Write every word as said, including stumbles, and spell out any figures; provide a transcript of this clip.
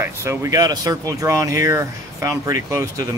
All right, so we got a circle drawn here, found pretty close to the